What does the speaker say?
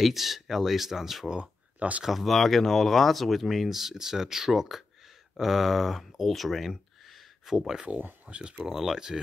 8. LA stands for Lastkraftwagen Allrad, which means it's a truck, all-terrain, 4x4. I just put on a light to